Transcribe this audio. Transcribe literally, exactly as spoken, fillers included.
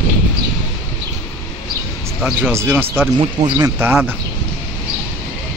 Cidade de Juazeiro é uma cidade muito movimentada.